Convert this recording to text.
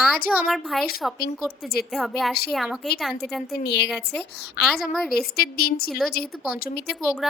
আজও আমার ভাইয়ের শপিং করতে যেতে হবে, আর সে আমাকেই টানতে টানতে নিয়ে গেছে। আজ আমার রেস্টের দিন ছিল, যেহেতু পঞ্চমীতে প্রোগ্রাম।